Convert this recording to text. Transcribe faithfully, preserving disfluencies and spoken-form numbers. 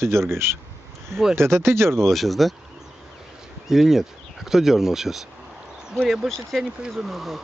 Ты дергаешь. Борь. Это ты дернула сейчас, да? Или нет? А кто дернул сейчас? Боря, я больше тебя не повезу на рыбалку.